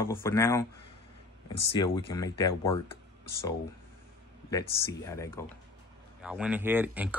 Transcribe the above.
For now and see if we can make that work. So let's see how that go. I went ahead and